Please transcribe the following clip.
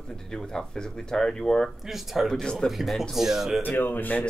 To do with how physically tired you are. You're just tired of dealing But just the with people's mental shit. Dealing with shit.